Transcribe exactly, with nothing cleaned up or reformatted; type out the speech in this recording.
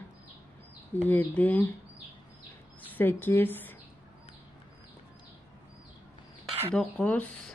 yedi, sekiz, dokuz.